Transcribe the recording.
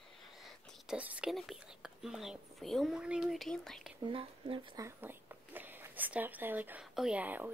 This is gonna be like my real morning routine, like none of that like stuff that I like, oh yeah, I always